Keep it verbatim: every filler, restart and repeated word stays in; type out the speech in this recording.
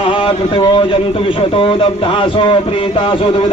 कृतवो जन्तु विश्वतो दग्धासो प्रीतासो।